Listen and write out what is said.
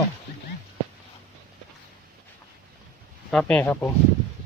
ครับแม่ครับผม